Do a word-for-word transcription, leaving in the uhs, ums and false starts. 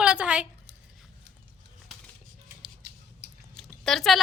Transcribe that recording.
आहे. तर चला.